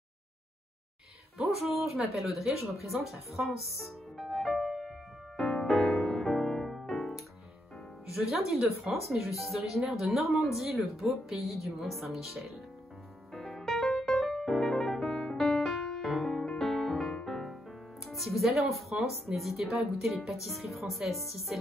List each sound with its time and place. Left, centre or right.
2.1 s speech: centre
5.4 s music: centre
8.1 s speech: centre
13.3 s music: centre
18.0 s speech: centre